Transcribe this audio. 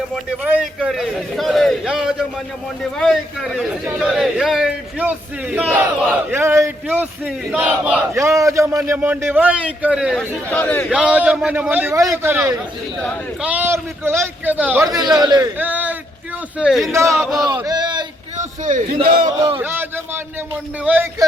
మొండి వైఖరి, యాజమాన్య మొండి వైఖరి. ఏఐటియుసి, ఏఐటియుసి, యాజమాన్య మొండి వైఖరి, యాజమాన్య మొండి వైఖరి. కార్మికుల ఐక్యత వర్ధిల్లాలి. ఏఐటియుసి జిందాబాద్. ఏఐటియుసి జిందాబాద్. యాజమాన్యం మొండి వైఖరి.